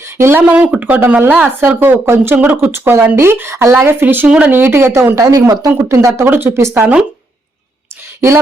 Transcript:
ఇలా మనం కుట్టుకోవడం వల్ల అస్సలు కొంచెం కూడా కుచ్చుకోదండి. అలాగే ఫినిషింగ్ కూడా నీట్గా అయితే ఉంటుంది. మీకు మొత్తం కుట్టిన తర్వాత కూడా చూపిస్తాను. ఇలా.